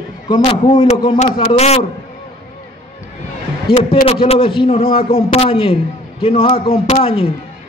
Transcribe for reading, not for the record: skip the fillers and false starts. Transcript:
Con más júbilo, con más ardor. Y espero que los vecinos nos acompañen, que nos acompañen.